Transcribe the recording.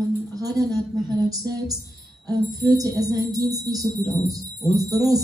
Radhanath Maharaj selbst führte er seinen Dienst nicht so gut aus. Он старался.